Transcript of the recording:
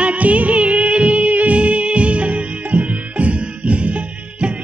Chiriri.